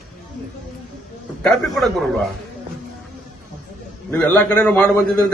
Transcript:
Copy ಕೊಡಕ್ ಬರಲ್ವಾ? ನೀವು ಎಲ್ಲಾ ಕಡೆನೂ ಮಾಡಿ ಬಂದಿದ್ದೀರಿ.